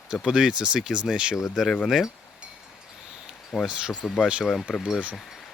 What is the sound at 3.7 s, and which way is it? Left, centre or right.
Speech, centre.